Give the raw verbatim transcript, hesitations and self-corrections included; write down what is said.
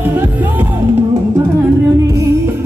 อยู่บ้านเร็วนี้